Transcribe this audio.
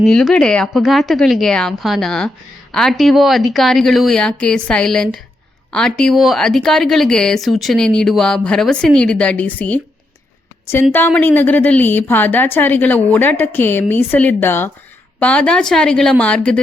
ನಿಲುಗಡೆ ಅಪಘಾತಗಳಿಗೆ ಆಹ್ವಾನ. ಆರ್ಟಿಒ ಅಧಿಕಾರಿಗಳು ಯಾಕೆ ಸೈಲೆಂಟ್? ಆರ್ಟಿಒ ಅಧಿಕಾರಿಗಳಿಗೆ ಸೂಚನೆ ನೀಡುವ ಭರವಸೆ ನೀಡಿದ ಡಿಸಿ. ಚಿಂತಾಮಣಿ ನಗರದಲ್ಲಿ ಪಾದಚಾರಿಗಳ ಓಡಾಟಕ್ಕೆ ಮೀಸಲಿದ್ದ ಪಾದಚಾರಿಗಳ ಮಾರ್ಗದಲ್ಲಿ.